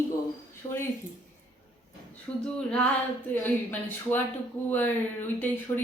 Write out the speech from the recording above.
গো শরীর কি শুধু রাত ওই মানে শোয়াটুকু আর ওইটাই শরীর।